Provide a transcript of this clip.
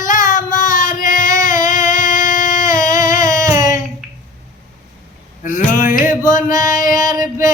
আমারে, রইব না আর।